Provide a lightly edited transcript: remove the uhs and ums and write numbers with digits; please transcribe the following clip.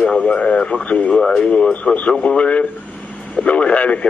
Runtii waa soo gurmadeen. Wixii.